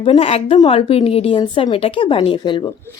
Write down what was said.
না, একদম অল্প ইনগ্রিডিয়েন্টসে আমি এটাকে বানিয়ে ফেলবো।